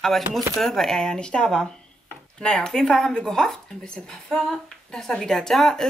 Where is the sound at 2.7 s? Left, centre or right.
Centre.